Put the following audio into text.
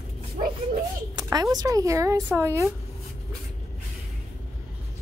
Wait for me. I was right here. I saw you.